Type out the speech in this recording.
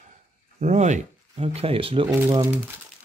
Right, okay, it's a little